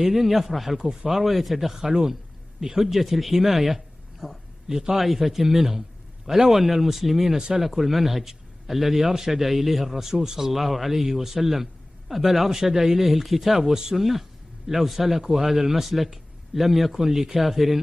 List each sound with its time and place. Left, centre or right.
0.0 s speech: centre
0.7 s speech: centre
1.2 s speech: centre
4.6 s speech: right
4.9 s speech: centre
7.3 s speech: right
7.6 s speech: centre
9.9 s speech: centre
13.6 s speech: centre
17.0 s speech: centre